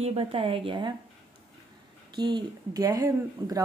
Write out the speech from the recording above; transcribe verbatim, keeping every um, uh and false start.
ये बताया गया है कि ग्रह।